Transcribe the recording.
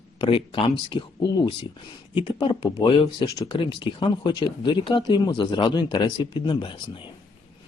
Прикамських улусів і тепер побоювався, що кримський хан хоче дорікати йому за зраду інтересів Піднебесної.